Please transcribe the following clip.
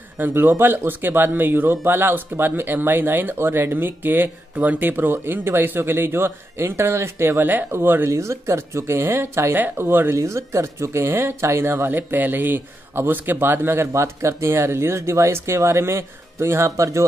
Global, उसके बाद में यूरोप वाला, उसके बाद में Mi 9 और Redmi K20 Pro, इन डिवाइसों के लिए जो इंटरनल स्टेबल है वो रिलीज कर चुके हैं चाइना, वो रिलीज कर चुके हैं चाइना वाले पहले ही। अब उसके बाद में अगर बात करते हैं रिलीज डिवाइस के बारे में, तो यहाँ पर जो